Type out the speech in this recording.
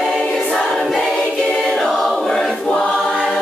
Here's how to make it all worthwhile.